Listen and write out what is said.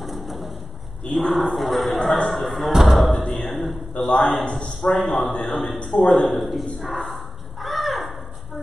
Even before they touched the floor of the den, the lions sprang on them and tore them to pieces.